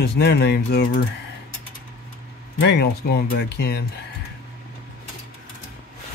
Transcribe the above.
As no name's over, manual's going back in.